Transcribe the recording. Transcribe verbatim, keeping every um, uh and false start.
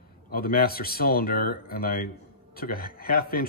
of the master cylinder, and I took a half inch.